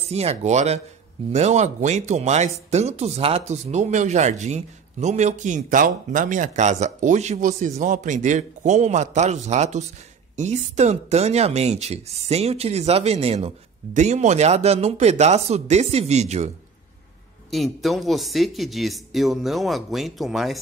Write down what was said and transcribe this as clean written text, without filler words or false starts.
Assim agora, não aguento mais tantos ratos no meu jardim, no meu quintal, na minha casa. Hoje vocês vão aprender como matar os ratos instantaneamente, sem utilizar veneno. Deem uma olhada num pedaço desse vídeo. Então você que diz, eu não aguento mais